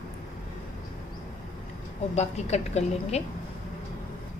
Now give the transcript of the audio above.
और बाकी कट कर लेंगे।